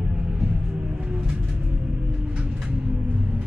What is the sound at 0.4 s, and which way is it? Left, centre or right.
Music, right.